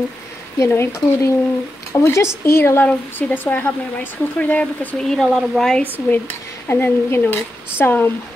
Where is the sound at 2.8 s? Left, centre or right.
Left; by 5.9 s centre.